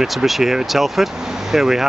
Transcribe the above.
Mitsubishi here at Telford. Here we have